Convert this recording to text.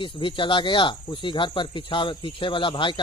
भी चला गया। उसी घर पर पीछे वाला भाई का।